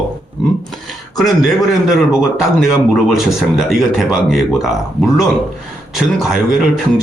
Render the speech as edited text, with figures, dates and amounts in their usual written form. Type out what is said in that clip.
그런 네버랜드를 보고 딱 내가 무릎을 쳤습니다. 이거 대박 예고다. 물론 전 가요계를